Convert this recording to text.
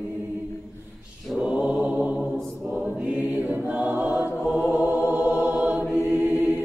Що сповів на тобі.